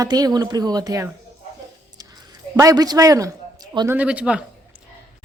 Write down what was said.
ಹುನುಪ್ರಿಗೆ ಹೋಗತ್ತೆ ಹೇಳ. ಬಾಯ್ ಬಿಚ್ ಬಾಯ್ ಅವನು ಒಂದೊಂದೇ ಬಿಚ್ ಬಾ.